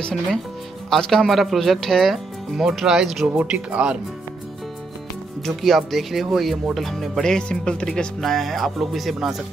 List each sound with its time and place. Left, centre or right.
0.8 s speech: centre
2.5 s speech: centre
3.3 s speech: right
5.4 s speech: centre